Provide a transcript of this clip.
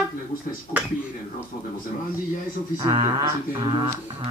Le gusta escupir el rostro de los demás. Randy, ya es suficiente. Así que ellos.